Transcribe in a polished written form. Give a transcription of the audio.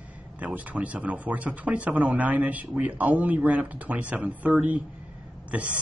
That was 2704. So 2709-ish. We only ran up to 2730. The